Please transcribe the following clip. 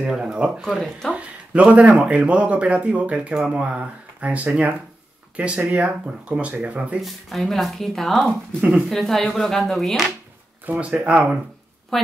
El ganador. Correcto. Luego tenemos el modo cooperativo, que es el que vamos a enseñar, que sería, bueno, ¿cómo sería, Francis? A mí me lo has quitado. Que lo estaba yo colocando bien. ¿Cómo se...? Ah, bueno. Pues.